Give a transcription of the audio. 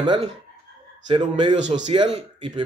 Canal, ser un medio social y